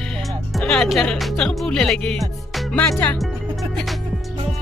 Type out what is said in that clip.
Ra tla re bulela gate. Matha.